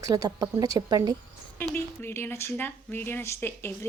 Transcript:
తప్పకుండా చెప్పండి. అండి, వీడియో నచ్చిందా? వీడియో నచ్చితే ఎవ్రీ